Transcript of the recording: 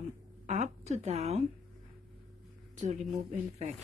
Up to down to remove infection.